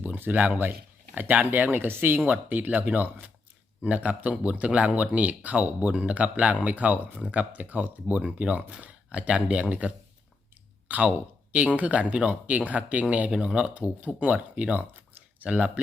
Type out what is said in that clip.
บนซื้อล่างไว้อาจารย์แดงนี่ก็4 งวดติดแล้วพี่น้อง นะครับทั้งบนทั้งล่างงวดนี้เข้าบนนะครับล่างไม่เข้านะครับจะเข้าบนพี่น้อง อาจารย์แดงนี่ก็ เข้าเก่งคือกันพี่น้องเก่งคักเก่งแน่พี่น้องเนาะถูกทุกงวดพี่น้อง สำหรับ